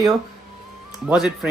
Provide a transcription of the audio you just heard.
यो budget.